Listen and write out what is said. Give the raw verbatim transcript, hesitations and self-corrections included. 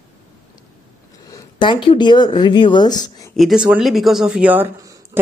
Thank you, dear reviewers. It is only because of your